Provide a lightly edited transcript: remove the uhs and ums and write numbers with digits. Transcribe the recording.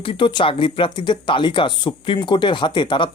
চাকরি প্রার্থীদের তালিকা সুপ্রিম কোর্টের হাতে তারা।